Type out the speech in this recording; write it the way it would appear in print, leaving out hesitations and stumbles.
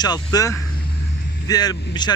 Boşalttı. Diğer biçer.